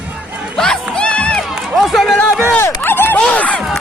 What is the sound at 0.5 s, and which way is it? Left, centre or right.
Music, centre.